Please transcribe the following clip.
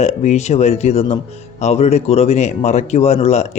വീഴ്ച വരുത്തിയതെന്നും അവരുടെ കുറവിനെ മറയ്ക്കുവാനുള്ള.